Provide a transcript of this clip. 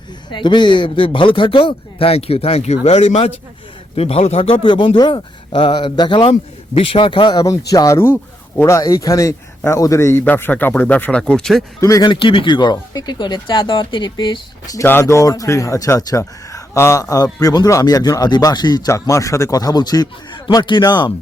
তুমি ভালো থাকো। Thank you, thank you very much. তুমি ভালো থাকো। প্রিয় বন্ধুরা, দেখালাম বিশাখা এবং চারু, ওরা এইখানে ওদের এই ব্যবসা, কাপড়ের ব্যবসাটা করছে। তুমি এখানে কি বিক্রি করো? বিক্রি করে চাদর, থ্রি পিস। চাদর, থ্রি, আচ্ছা আচ্ছা। প্রিয় বন্ধুরা, আমি একজন আদিবাসী চাকমার সাথে কথা বলছি। তোমার কি নাম?